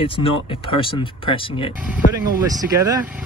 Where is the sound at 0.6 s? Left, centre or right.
Centre.